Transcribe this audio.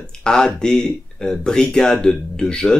à des brigades de jeunes.